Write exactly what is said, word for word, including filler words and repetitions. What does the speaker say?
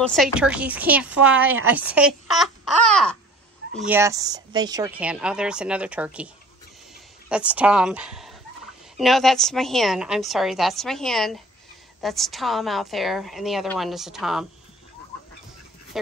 People say turkeys can't fly. I say, ha ha. Yes, they sure can. Oh, there's another turkey. That's Tom. No, that's my hen. I'm sorry, that's my hen. That's Tom out there, and the other one is a Tom.